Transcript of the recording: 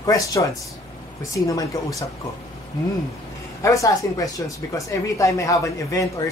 Questions. Kung sino man kausap ko. I was asking questions because every time I have an event or